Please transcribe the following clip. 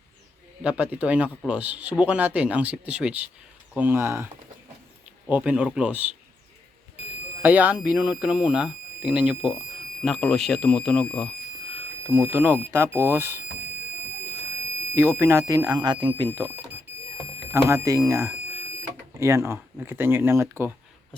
Dapat ito ay naka-close. Subukan natin ang safety switch kung open or close. Ayan, binunot ko na muna. Tingnan nyo po, naka-close siya, tumutunog oh. Tumutunog. Tapos, i-open natin ang ating pinto. Ang ating, ayan oh, nakita nyo, inangat ko.